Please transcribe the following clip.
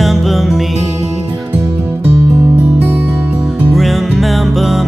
Remember me. Remember.